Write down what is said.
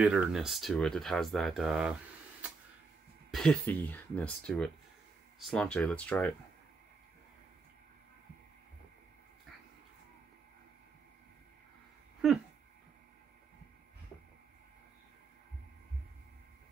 Bitterness to it. It has that pithiness to it. Sláinte, let's try it.